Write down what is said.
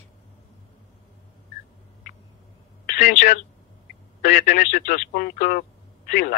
Sincer, prietenește ți-o spun că țin la